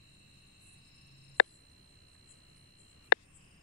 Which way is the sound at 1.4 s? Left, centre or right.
Left.